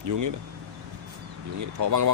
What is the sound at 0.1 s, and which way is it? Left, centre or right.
Speech, right.